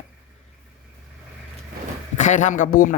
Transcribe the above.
ใครทำกับบูมนะ